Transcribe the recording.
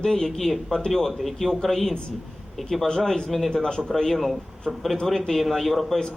Людей, які патріоти, які українці, які бажають змінити нашу країну, щоб перетворити її на європейську.